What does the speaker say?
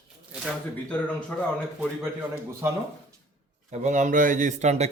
এটা হচ্ছে ভিতরের অংশটা অনেক পরিপাটি, অনেক গোছানো। এবং আমরা এই যে স্ট্যান্ডটা।